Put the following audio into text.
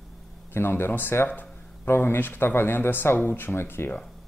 Que não deram certo. Provavelmente o que está valendo é essa última aqui, ó.